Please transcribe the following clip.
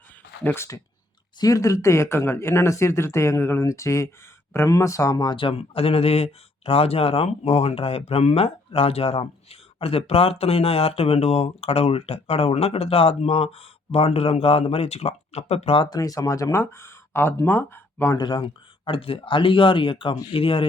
Next சீர்திருத்த இயக்கங்கள். என்னென்ன சீர்திருத்த இயக்கங்கள் வந்துச்சு? பிரம்ம சமாஜம், அது என்னது? ராஜா ராம்மோகன் ராய், பிரம்ம ராஜாராம். அடுத்து பிரார்த்தனைனா யார்கிட்ட வேண்டுவோம்? கடவுள்கிட்ட. கடவுள்னா கிட்டத்தட்ட ஆத்மா பாண்டுரங்கா அந்த மாதிரி வச்சுக்கலாம். அப்போ பிரார்த்தனை சமாஜம்னா ஆத்மா பாண்டுரங். அடுத்து அலிகார் இயக்கம், இது யார்?